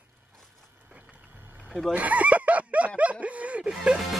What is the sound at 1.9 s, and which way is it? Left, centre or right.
Speech, right.